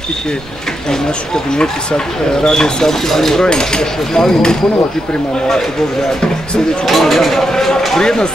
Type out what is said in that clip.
I naši kabineti sad rade sa optimalnim brojem, ali mi ponovo pripremamo, ako Bog da, sljedeću godinu januara. Vrijednost